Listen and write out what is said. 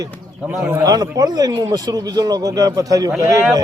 અને પળ લઈને હું મસરૂ બીજલનો ગોગા પથારીઓ કરી.